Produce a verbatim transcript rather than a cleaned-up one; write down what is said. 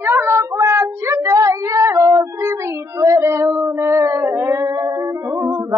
ရလို့ကွယ်ဖြစ်တဲ့ရေကိုစီစီတွေ့တယ်နဲ့။